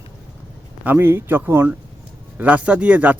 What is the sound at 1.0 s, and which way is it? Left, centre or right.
Speech, right.